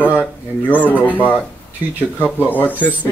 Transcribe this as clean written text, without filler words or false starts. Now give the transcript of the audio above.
And your robot teach a couple of autistic